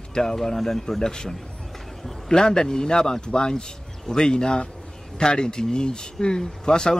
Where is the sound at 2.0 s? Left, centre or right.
Centre.